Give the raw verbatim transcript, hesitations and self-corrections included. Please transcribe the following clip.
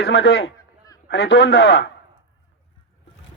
मध्ये आणि दोन धावा.